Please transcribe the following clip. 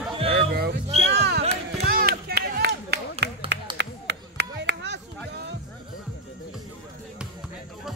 There you go. Good job. Good job, Caleb. Way to hustle, y'all.